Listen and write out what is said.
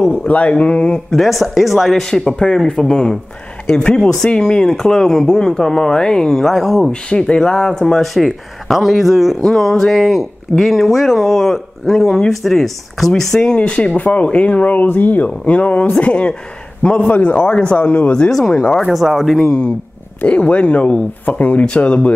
Like, it's like that shit prepared me for booming. If people see me in the club when booming come on, I ain't like, oh shit, they live to my shit. I'm either, you know what I'm saying, getting it with them or, nigga, I'm used to this. Cause we seen this shit before in Rose Hill. You know what I'm saying? Motherfuckers in Arkansas knew us. This one in Arkansas didn't even, it wasn't no fucking with each other, but.